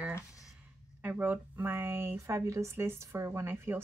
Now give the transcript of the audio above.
I wrote my fabulous list for when I feel